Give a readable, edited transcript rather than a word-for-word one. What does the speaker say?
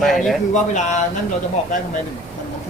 อันนี้คือว่าเวลานั่นเราจะบอกได้ทำไมมัน